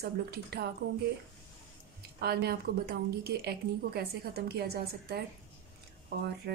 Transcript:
सब लोग ठीक ठाक होंगे। आज मैं आपको बताऊंगी कि एक्नी को कैसे ख़त्म किया जा सकता है और।